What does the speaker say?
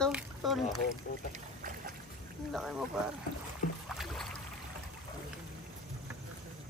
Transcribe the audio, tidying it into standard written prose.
Tol. Baho ang puta. Ang laki mo, par.